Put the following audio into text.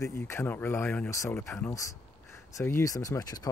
That you cannot rely on your solar panels. So use them as much as possible.